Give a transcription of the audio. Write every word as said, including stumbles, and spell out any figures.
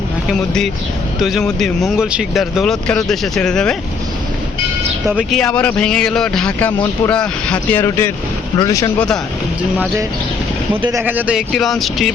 হাকিমুদ্দি, তজুমুদ্দিন, মঙ্গল শিকদার, দৌলত খাঁর উদ্দেশ্যে ছেড়ে যাবে। তবে কি আবারও ভেঙে গেল ঢাকা মনপুরা হাতিয়া রুটের রোটেশন প্রথা? মাঝে মধ্যে দেখা যেত একটি লঞ্চ ট্রিপ।